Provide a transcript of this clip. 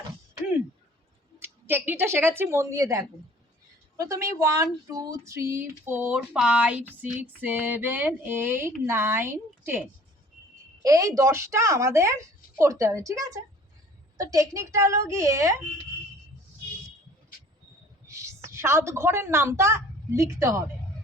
টেকনিকটা শেখাচ্ছি, মন দিয়ে দেখো। প্রথমেই 1 2 3 4 5 6 7 8 9 10, এই 10টা আমাদের করতে হবে, ঠিক আছে? তো টেকনিকটা হলো গিয়ে 7 ঘরের নামটা লিখতে হবে।